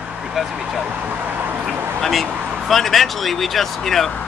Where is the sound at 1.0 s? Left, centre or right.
Right.